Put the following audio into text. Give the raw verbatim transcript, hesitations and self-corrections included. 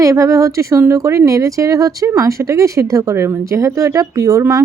এভাবে হচ্ছে সুন্দর করে নেড়ে চেড়ে হচ্ছে মাংসটাকে সিদ্ধ করে নেবেন। যেহেতু এটা পিওর মাংস।